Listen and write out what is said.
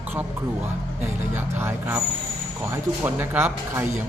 ครอบครัวในระยะท้ายครับ ขอให้ทุกคนนะครับ ใครยัง